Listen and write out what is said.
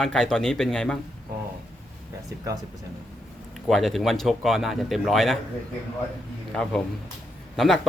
ร่างกายตอนนี้เป็นไงบ้าง ก็80-90% กว่าจะถึงวันชกก็น่าจะเต็มร้อยนะ ครับผม น้ำหนัก